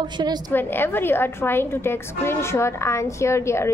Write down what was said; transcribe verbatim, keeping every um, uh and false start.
Option is whenever you are trying to take screenshot, and here there